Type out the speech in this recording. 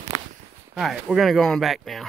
All right, we're going to go on back now.